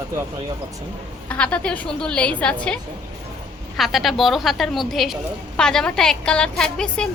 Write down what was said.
আপনারা ইয়া পাচ্ছেন। হাতাতেও সুন্দর লেস আছে, হাতাটা বড় হাতার মধ্যে, পাজামাটা এক কালার থাকবে, সেম।